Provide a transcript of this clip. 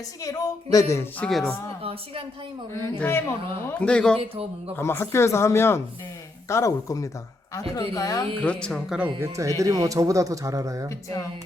시계로? 네네, 시계로. 아. 시간 타이머로 해야겠네요. 타이머로. 근데 이거 이게 더 뭔가 아마 학교에서 하면 깔아올 겁니다. 아, 그럴까요? 애들이. 그렇죠. 깔아오겠죠. 애들이 뭐 저보다 더 잘 알아요. 그쵸. 네.